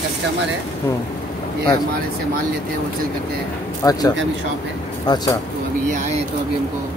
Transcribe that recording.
Customer है, ये हमारे से माल लेते हैं, होलसेल करते हैं। अच्छा। इनका भी शॉप है। अच्छा। तो अभी ये आए हैं तो अभी हमको।